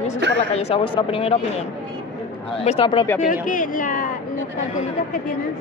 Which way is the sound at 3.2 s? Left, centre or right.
Left.